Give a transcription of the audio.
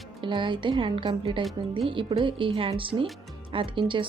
ఇలా అయితే hand complete అయిపోయింది. ఇప్పుడు ఈ హ్యాండ్స్ని అతికించేసుకుందాం.